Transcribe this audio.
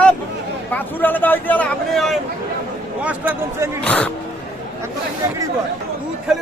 বাছুর আলাদা হইতে আর আপনি হয় বয়সটা একদম চেংড়ি, একদম চেংড়ি বয়। দুধ খেলে।